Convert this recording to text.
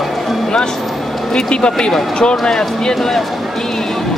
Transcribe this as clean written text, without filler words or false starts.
У нас три типа пива. Черное, светлое и